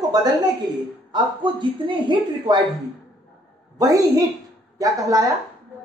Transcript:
को बदलने के लिए आपको जितनी हीट रिक्वायर्ड हुई वही हीट क्या कहलाया?